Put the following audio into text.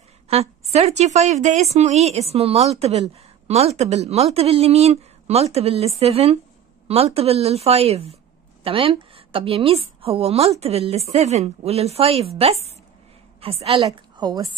ها، 35 ده اسمه إيه؟ اسمه multiple. Multiple، multiple لمين؟ Multiple لل 7، multiple لل 5، تمام؟ طب يا ميس، هو multiple لل 7 ولل 5 بس؟ هسألك، هو.